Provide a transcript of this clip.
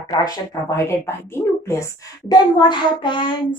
Attraction provided by the nucleus. Then what happens?